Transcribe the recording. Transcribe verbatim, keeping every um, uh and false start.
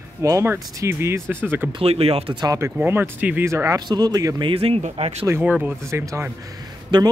Walmart's T Vs, this is a completely off the topic. Walmart's T Vs are absolutely amazing, but actually horrible at the same time. They're